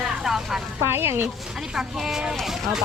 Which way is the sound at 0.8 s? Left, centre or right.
Right.